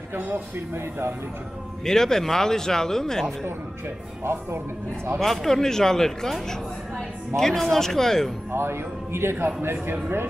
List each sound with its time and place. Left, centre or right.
0.1 s speech: right
1.9 s speech: centre
4.2 s speech: right
5.2 s speech: centre
7.0 s music: centre
7.6 s speech: centre
8.5 s a man's voice: right